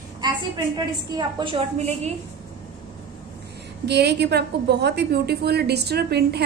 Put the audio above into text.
ऐसी प्रिंटेड इसकी आपको शर्ट मिलेगी। घेरे के ऊपर आपको बहुत ही beautiful digital print है।